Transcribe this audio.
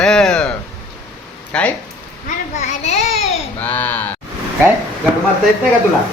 काय? बा काय झाडू मारता येत नाही का तुला?